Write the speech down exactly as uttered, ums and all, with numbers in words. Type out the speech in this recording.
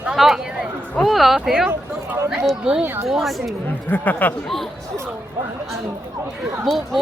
나, 오, 나와세요? 뭐, 뭐, 뭐 하시는 거예요? 뭐, 뭐.